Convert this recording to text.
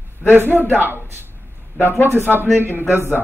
There's no doubt that what is happening in Gaza.